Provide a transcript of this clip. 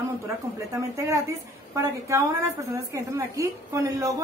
Montura completamente gratis para que cada una de las personas que entran aquí con el logo.